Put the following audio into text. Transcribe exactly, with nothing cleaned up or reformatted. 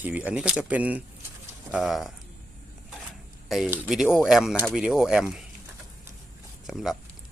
ทีวี อันนี้ก็จะเป็น เอ่อ ไอวิดีโอ amp นะครับวิดีโอ amp สำหรับ